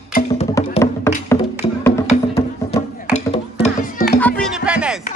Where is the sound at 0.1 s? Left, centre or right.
Left.